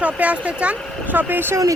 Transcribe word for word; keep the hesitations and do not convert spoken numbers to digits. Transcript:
শপে আসতে চান, শপে এসেও।